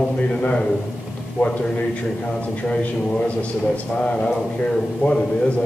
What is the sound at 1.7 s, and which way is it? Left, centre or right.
A man's voice, left.